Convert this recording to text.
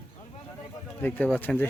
দেখতে পাচ্ছেন যে।